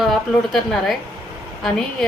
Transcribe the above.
Upload करणार आहे आणि.